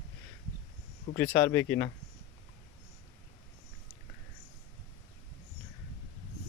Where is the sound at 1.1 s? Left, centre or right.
Centre.